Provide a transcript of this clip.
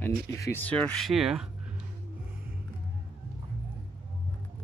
And if you search here,